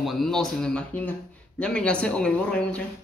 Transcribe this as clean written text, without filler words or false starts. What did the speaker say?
Como no se lo imagina. Ya me cansé con el gorro, mucha.